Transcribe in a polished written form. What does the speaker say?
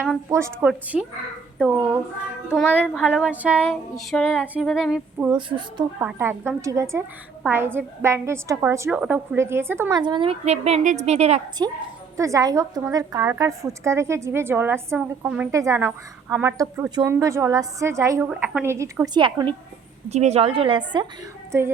এখন পোস্ট করছি। তো তোমাদের ভালোবাসায়, ঈশ্বরের আশীর্বাদে আমি পুরো সুস্থ, পাটা একদম ঠিক আছে। পায়ে যে ব্যান্ডেজটা করা ছিল ওটাও খুলে দিয়েছে। তো মাঝে মাঝে আমি ক্রেপ ব্যান্ডেজ বেঁধে রাখছি। তো যাই হোক, তোমাদের কার কার ফুচকা দেখে জিভে জল আসছে আমাকে কমেন্টে জানাও। আমার তো প্রচণ্ড জল আসছে। যাই হোক, এখন এডিট করছি, এখনই জিভে জল চলে আসছে। তো এই যে।